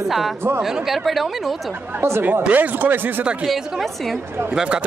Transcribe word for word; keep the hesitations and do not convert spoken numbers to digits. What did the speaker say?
Eu não quero perder um minuto. Desde o comecinho você tá aqui? Desde o comecinho. E vai ficar até